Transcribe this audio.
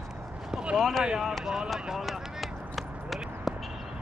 Ball है यार, ball है, बॉल है।